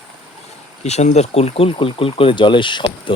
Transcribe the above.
কি সুন্দর কুলকুল কুলকুল করে জলের শব্দ।